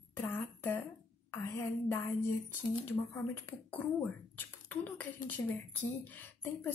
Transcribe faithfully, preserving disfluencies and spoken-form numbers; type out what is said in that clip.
Trata a realidade aqui de uma forma, tipo, crua. Tipo, tudo que a gente vê aqui tem pessoas.